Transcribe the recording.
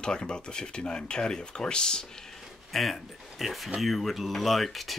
Talking about the 59 Caddy, of course. And if you would like to